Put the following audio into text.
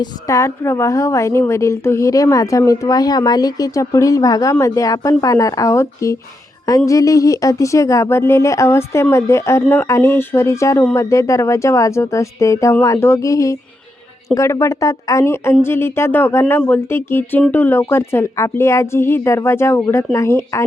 Star प्रवाह वाहिनीवरील तू ही रे माझा मितवा ह्या मालिकेच्या पुढील भागामध्ये आपण पाहणार आहोत की अंजली ही अतिशय घाबरलेल्या अवस्थेमध्ये अर्णव आणि ईश्वरीच्या रूममध्ये दरवाजा वाजवत असते. तेव्हा दोघेही गडबडतात आणि अंजली त्या दोघांना बोलते की चिंटू लवकर चल, आपली आजी ही दरवाजा उघडत नाही. आणि.